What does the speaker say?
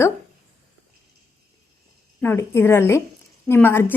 ನೋಡಿ, ಇದರಲ್ಲಿ ನಿಮ್ಮ ಅರ್ಜಿ.